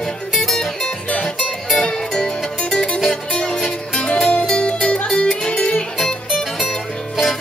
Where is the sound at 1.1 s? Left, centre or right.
Left.